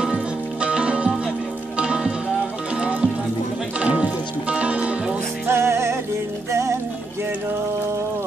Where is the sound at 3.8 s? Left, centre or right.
Right.